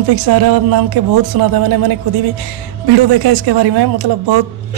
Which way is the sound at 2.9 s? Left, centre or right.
Right.